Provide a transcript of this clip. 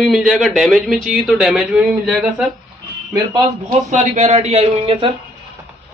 भी मिल जाएगा, डैमेज में चाहिए तो डैमेज में भी मिल जाएगा सर। मेरे पास बहुत सारी वैरायटी आई हुई है सर।